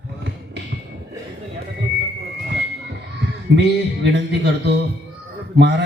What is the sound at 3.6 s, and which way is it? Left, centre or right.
Speech, right.